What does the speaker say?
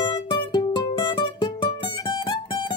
(no speech)